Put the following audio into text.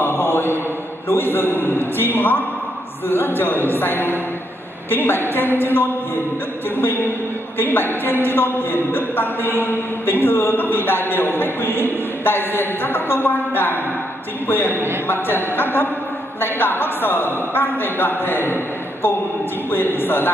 Hội núi rừng chim hót giữa trời xanh. Kính bạch trên chư tôn hiền đức chứng minh, kính bạch trên chư tôn hiền đức tăng ni, kính thưa các vị đại biểu khách quý, đại diện cho các cơ quan đảng, chính quyền, mặt trận các cấp, lãnh đạo các sở, ban ngành đoàn thể cùng chính quyền sở tại.